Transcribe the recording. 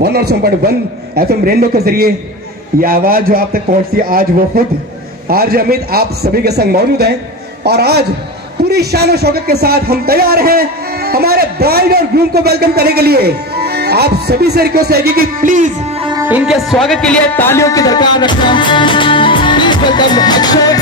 107.1 FM rainbow के जरिए ये आवाज जो आप तक पहुंचती है, आज वो खुद आरजे अमित आप सभी के संग मौजूद हैं और आज पूरी शान और शौकत के साथ हम तैयार हैं हमारे ब्राइड और ग्रूम को welcome करने के लिए। आप सभी से रिक्वेस्ट है कि प्लीज इनके स्वागत के लिए तालियों की दरकार रखना। Please welcome Akshay.